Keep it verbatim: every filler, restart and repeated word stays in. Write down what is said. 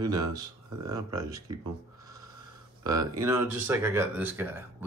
Who knows? I'll probably just keep them. But, you know, just like I got this guy.